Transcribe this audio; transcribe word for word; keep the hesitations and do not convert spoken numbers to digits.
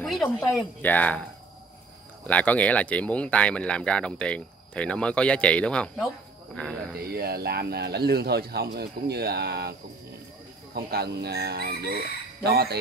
Quý đồng tiền. Dạ. Là có nghĩa là chị muốn tay mình làm ra đồng tiền thì nó mới có giá trị đúng không? Đúng. À. Chị làm lãnh lương thôi chứ không, cũng như là cũng không cần vụ cho tiền.